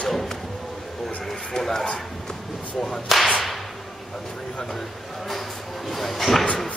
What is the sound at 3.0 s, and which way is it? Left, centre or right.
Speech, centre.